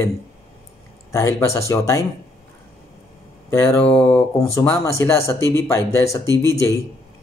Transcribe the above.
Dahil ba sa Showtime? Pero kung sumama sila sa TV5 dahil sa TVJ,